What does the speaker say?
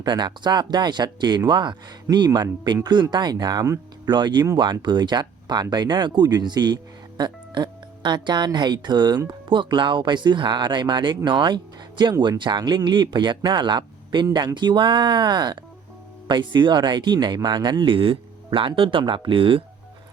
ตระหนักทราบได้ชัดเจนว่านี่มันเป็นคลื่นใต้น้ำรอยยิ้มหวานเผยชัด ผ่านใบหน้ากู้หยุนซี อาจารย์ไห่เถิง พวกเราไปซื้อหาอะไรมาเล็กน้อย เจียงเหวินฉางเร่งรีบพยักหน้ารับ เป็นดังที่ว่า ไปซื้ออะไรที่ไหนมางั้นหรือ ร้านต้นตำรับหรือ